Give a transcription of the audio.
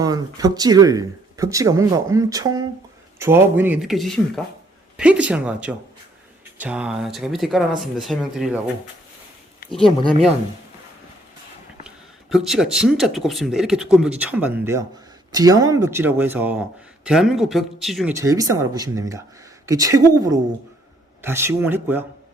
벽지가 뭔가 엄청 좋아 보이는 게 느껴지십니까? 페인트 칠한 것 같죠? 자, 제가 밑에 깔아놨습니다. 설명드리려고. 이게 뭐냐면 벽지가 진짜 두껍습니다. 이렇게 두꺼운 벽지 처음 봤는데요. 디아몬 벽지라고 해서 대한민국 벽지 중에 제일 비싼 거라고 보시면 됩니다. 그게 최고급으로 다 시공을 했고요.